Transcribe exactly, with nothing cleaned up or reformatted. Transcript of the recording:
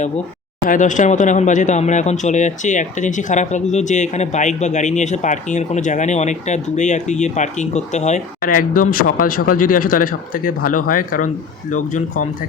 যাবো। সাড়ে দশটার মতন এখন বাজে, তো আমরা এখন চলে যাচ্ছি। একটা জিনিসই খারাপ লাগলো যে এখানে বাইক বা গাড়ি নিয়ে এসে পার্কিংয়ের কোনো জায়গা নেই, অনেকটা দূরেই আর কি গিয়ে পার্কিং করতে হয়। আর একদম সকাল সকাল যদি আসো তাহলে সব থেকে ভালো হয়, কারণ লোকজন কম থাকে।